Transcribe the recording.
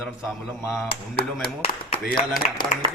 స్వాములం మా ఉండిలో మేము వేయాలని అక్కడి నుంచి.